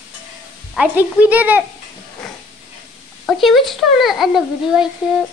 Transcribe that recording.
I think we did it. Okay, we just want to end the video right here.